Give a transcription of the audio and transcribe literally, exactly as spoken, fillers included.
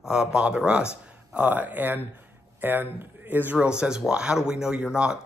uh, bother us. Uh, and, and Israel says, well, how do we know you're not